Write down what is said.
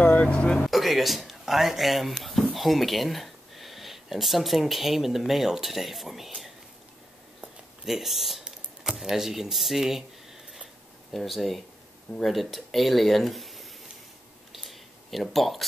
Car accident. Okay guys, I am home again, and something came in the mail today for me. This. And as you can see, there's a Reddit alien in a box.